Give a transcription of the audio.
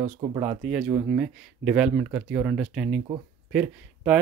उसको बढ़ाती है, जो उनमें डेवलपमेंट करती है और अंडरस्टैंडिंग को। फिर।